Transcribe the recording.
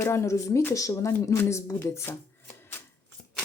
Реально розумієте, що вона, ну, не збудеться.